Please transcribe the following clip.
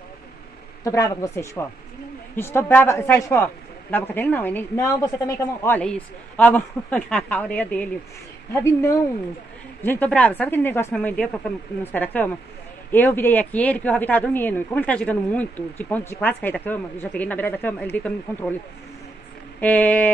Tô brava com você, Chico. Gente, tô brava. Sai, Chico. Da boca dele não. Ele... Não, você também com a mão. Olha isso. Ó a mão na orelha dele. Ravi, não. Gente, tô brava. Sabe aquele negócio que minha mãe deu pra eu não sair da cama? Eu virei aqui ele porque o Ravi tava dormindo. E como ele tá girando muito, de ponto de quase cair da cama, eu já peguei ele na beira da cama, ele deitou no controle.